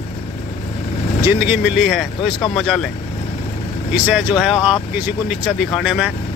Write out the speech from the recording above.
ज़िंदगी मिली है तो इसका मज़ा लें। इसे जो है आप किसी को नीचा दिखाने में।